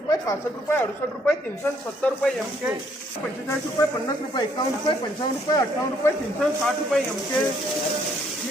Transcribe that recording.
रुपये, 65 रुपये, 68 रुपये, 370 रुपये MK. 45 रुपये, 50 रुपये, 51 रुपये, 55 रुपये, 58 रुपये, 360 रुपये MK.